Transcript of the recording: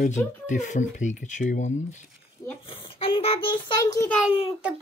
Loads of different Pikachu ones. Yep. And Daddy, thank you then the.